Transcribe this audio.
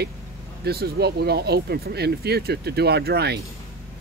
This is what we're going to open from in the future to do our drain.